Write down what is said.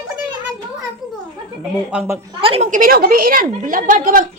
Nabuang bang. Kani mong kibido gabi inan. Labad ka bang.